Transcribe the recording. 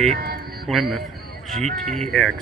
Plymouth GTX.